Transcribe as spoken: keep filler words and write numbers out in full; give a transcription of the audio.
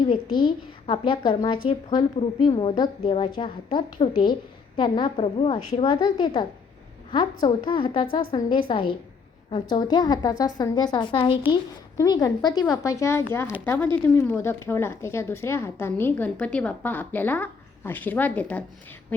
व्यक्ती आपल्या कर्माचे फलरूपी मोदक देवाच्या हातात ठेवते, त्यांना प्रभू आशीर्वादच देतात. हा चौथा हाताचा संदेश आहे. आणि चौथ्या हाताचा संदेश असा आहे की तुम्ही गणपती बाप्पाच्या ज्या हातामध्ये तुम्ही मोदक ठेवला, त्याच्या दुसऱ्या हातांनी गणपती बाप्पा आपल्याला आशीर्वाद देतात.